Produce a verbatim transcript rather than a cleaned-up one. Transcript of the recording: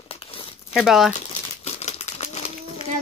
Here, Bella.